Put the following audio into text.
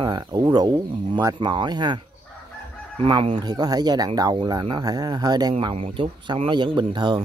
Là ủ rũ, mệt mỏi ha. Mòng thì có thể giai đoạn đầu là nó thể hơi đang mòng một chút, xong nó vẫn bình thường.